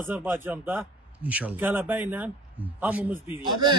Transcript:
Azərbaycanda İnşallah. Qələbə ilə hamımız bir yerdə.